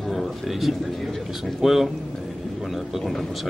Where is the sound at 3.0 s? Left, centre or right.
Centre.